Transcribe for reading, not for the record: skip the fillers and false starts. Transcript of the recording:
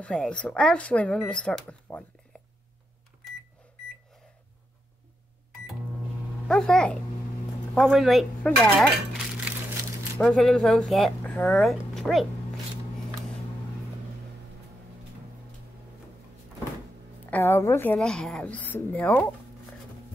Okay, so actually we're going to start with 1 minute. Okay, while we wait for that, we're going to go get her drink. We're going to have some milk.